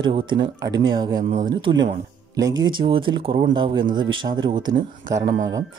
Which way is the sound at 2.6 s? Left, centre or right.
Right.